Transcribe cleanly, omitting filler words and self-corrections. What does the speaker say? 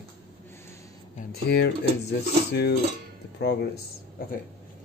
And here is the suit, the progress. Okay.